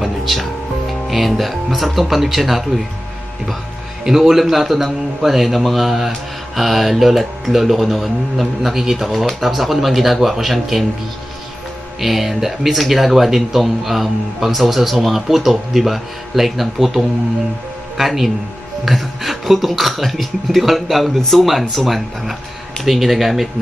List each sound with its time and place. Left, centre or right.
0.0 s speech: centre
4.0 s a man's voice: centre
12.0 s a man's voice: centre